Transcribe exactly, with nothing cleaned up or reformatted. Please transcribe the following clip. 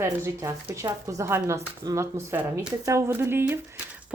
Сфери життя. Спочатку загальна атмосфера місяця у водоліїв.